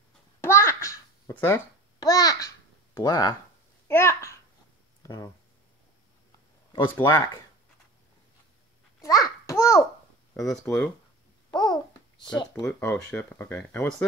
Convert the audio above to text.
Black. What's that? Black. Black? Yeah. Oh. Oh, it's black. Black. Blue. Oh, that's blue? Blue. Ship. That's blue. Oh, ship. Okay. And what's this?